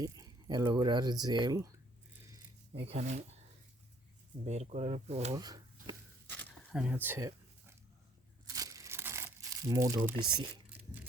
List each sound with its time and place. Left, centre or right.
0.0 s speech: centre
2.8 s speech: right
4.4 s speech: right
5.3 s a sound: centre
6.2 s zipper: centre
8.5 s crumpling: centre